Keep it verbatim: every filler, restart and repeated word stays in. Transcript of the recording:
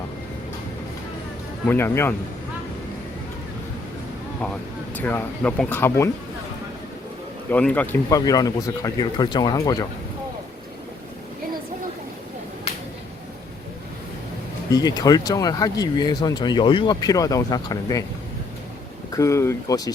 뭐냐면 어, 제가 몇 번 가본 연가 김밥이라는 곳을 가기로 결정을 한 거죠. 이게 결정을 하기 위해선 저는 여유가 필요하다고 생각하는데 그것이.